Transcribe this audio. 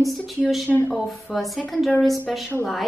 Institution of Secondary Specialized.